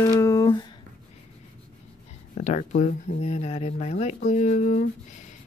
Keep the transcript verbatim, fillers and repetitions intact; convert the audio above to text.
The dark blue, and then added my light blue.